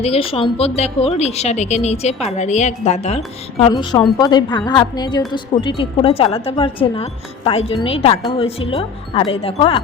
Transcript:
এদিকে সম্পদ দেখো রিক্সা ডেকে নিয়েছে পাড়ারই এক দাদার, কারণ সম্পদ এই ভাঙা হাত নিয়ে যেহেতু স্কুটি ঠিক করে চালাতে পারছে না, তাই জন্যই ডাকা হয়েছিল। আর এই দেখো।